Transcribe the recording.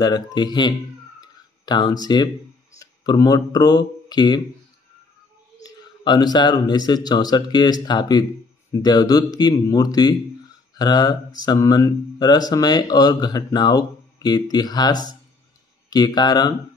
रखते हैं। टाउनशिप प्रमोटरों के अनुसार 1964 के स्थापित देवदूत की मूर्ति रहस्यमय और घटनाओं के इतिहास के कारण।